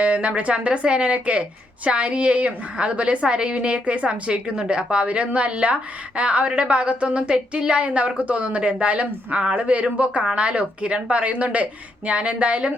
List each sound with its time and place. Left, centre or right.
0.0 s a woman's voice: right
9.6 s a woman's voice: right